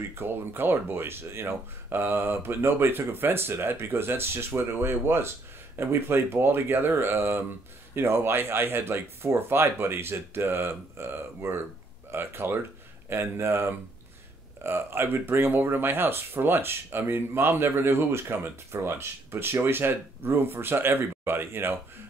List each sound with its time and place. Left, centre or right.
0.1 s speech: right